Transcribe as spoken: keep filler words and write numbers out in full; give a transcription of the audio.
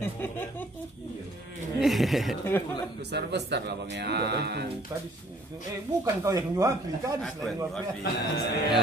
Besar-besar lah Bang ya. Itu kadis. Eh bukan kau yang nyuapi, kadis lah yang nyuapi. Ya.